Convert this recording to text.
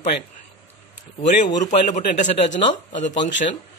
Point. ஒரே ஒரு பாயிண்ட்ல மட்டும் இன்டர்செக்ட் ஆச்சுன்னா அது ஃபங்க்ஷன்.